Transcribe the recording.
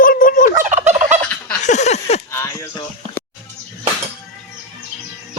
Ayos oh.